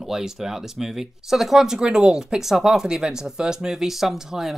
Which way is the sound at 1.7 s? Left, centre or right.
Right.